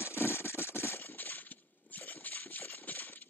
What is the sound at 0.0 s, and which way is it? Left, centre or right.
Engine, left.